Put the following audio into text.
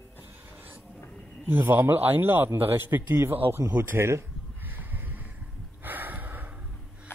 Das war mal einladend, respektive auch ein Hotel.